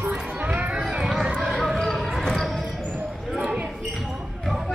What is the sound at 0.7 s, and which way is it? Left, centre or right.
Run, centre.